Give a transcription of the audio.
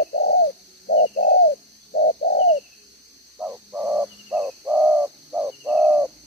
(no speech)